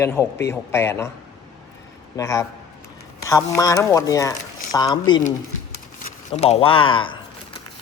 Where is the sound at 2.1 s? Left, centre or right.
Centre.